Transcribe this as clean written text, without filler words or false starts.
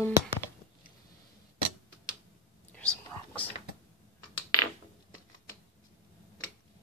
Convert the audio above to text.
Here's some rocks.